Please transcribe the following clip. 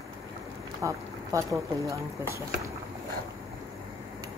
Patutuyuan ko siya.